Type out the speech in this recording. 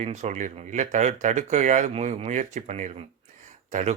சொல்லியிருக்கணும். இல்லை தடுக்கையாவது முயற்சி பண்ணியிருக்கணும்.